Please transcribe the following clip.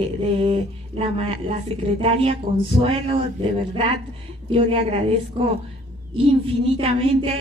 De la secretaria Consuelo, de verdad, yo le agradezco infinitamente.